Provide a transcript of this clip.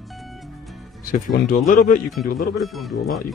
So if you want to do a little bit, you can do a little bit. If you want to do a lot, you